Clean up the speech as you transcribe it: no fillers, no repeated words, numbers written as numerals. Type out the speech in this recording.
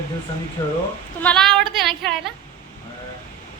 दिवसांनी खेळलो. तुम्हाला आवडते ना खेळायला?